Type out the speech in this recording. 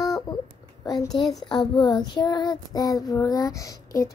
Wanted a book. He heard that Volga it.